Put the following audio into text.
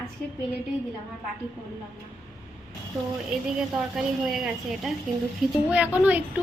আজকে প্লেটেই দিলাম, আর বাটি করলাম না। তো এদিকে তরকারি হয়ে গেছে এটা, কিন্তু খিচুড়ি এখনও একটু।